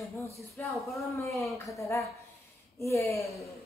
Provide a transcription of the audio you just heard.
No, sisplau, parla'm en català. Y el,